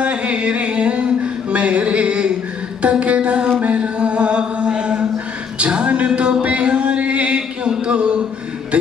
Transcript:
हीरिए मेरी तकदा मेरा जान तो प्यारी क्यों तो।